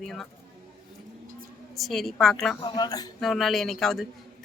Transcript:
தான். சரி பார்க்கலாம் இன்னொரு நாள் என்னைக்காவது.